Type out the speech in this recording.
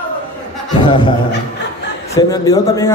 Se me olvidó también.